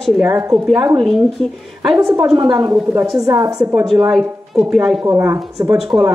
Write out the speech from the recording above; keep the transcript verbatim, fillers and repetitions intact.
Compartilhar, copiar o link. Aí você pode mandar no grupo do WhatsApp, você pode ir lá e copiar e colar, você pode colar.